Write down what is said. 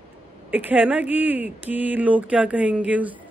एक है ना कि लोग क्या कहेंगे उस।